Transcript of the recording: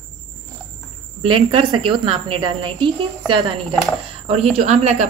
Blend कर सके उतना आपने डालना है, ठीक है, ज़्यादा नहीं डालना। और ये जो आंवला का